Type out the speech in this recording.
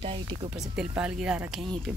ET के ऊपर से तिलपाल गिरा रखे हैं यहीं पे।